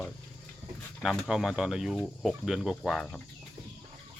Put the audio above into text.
นำเข้ามาตอนอายุ 6 เดือนกว่าๆครับ